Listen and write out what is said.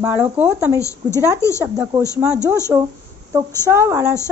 બાળકો, તમે ગુજરાતી શબ્દકોશમાં જોશો તો ક્ષવાળા.